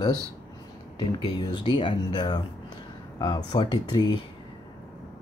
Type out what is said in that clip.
10K USD, and 43.